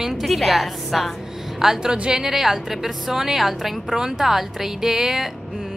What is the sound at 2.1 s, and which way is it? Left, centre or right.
A woman's voice, centre.